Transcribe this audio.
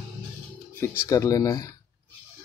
Fix कर लेना है।